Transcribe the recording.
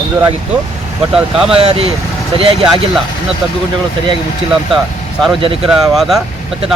ಮಂಜೂರಾಗಿತ್ತು. But ಅದು ಕಾಮಗಾರಿ ಸರಿಯಾಗಿ ಆಗಿಲ್ಲ, ಇನ್ನೂ ತಗ್ಗುಗುಂಟೆಗಳು ಸರಿಯಾಗಿ ಮುಚ್ಚಿಲ್ಲ ಅಂತ ಸಾರ್ವಜನಿಕರ ವಾದ. ಮತ್ತು.